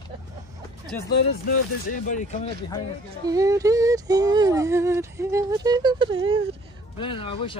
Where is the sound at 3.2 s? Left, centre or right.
Centre.